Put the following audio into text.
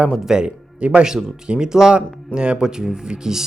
Двері. Як бачите, тут є мітла, потім якісь.